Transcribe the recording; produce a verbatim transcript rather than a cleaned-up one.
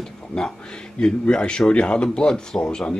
Now, you, I showed you how the blood flows on the